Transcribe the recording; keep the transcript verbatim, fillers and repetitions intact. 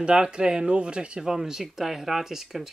En daar krijg je een overzichtje van muziek dat je gratis kunt.